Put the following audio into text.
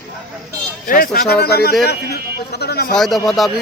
স্বাস্থ্য সহকারীদের 6 দফা দাবি।